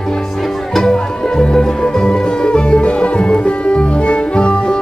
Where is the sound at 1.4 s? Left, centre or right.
Centre.